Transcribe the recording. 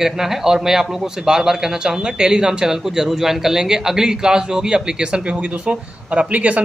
रखना है। और मैं आप लोगों से बार बार कहना चाहूँगा, टेलीग्राम चैनल को जरूर ज्वाइन कर लेंगे। अगली क्लास जो होगी एप्लीकेशन पे होगी दोस्तों, और एप्लीकेशन।